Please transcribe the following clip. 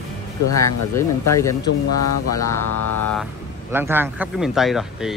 Cửa hàng ở dưới miền Tây thì em Trung gọi là lang thang khắp cái miền Tây rồi. Thì